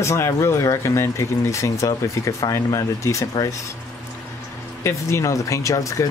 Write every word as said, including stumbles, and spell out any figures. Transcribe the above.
Personally, I really recommend picking these things up if you could find them at a decent price. If, you know, the paint job's good.